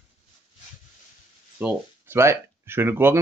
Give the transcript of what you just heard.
So, zwei schöne Gurken.